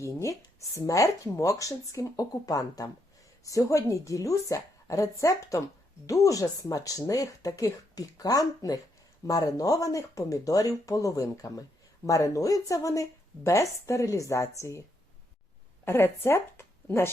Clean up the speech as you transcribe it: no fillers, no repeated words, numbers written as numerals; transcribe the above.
Смерть мокшинським окупантам. Сьогодні ділюся рецептом дуже смачних, таких пікантних маринованих помідорів половинками. Маринуються вони без стерилізації. Рецепт на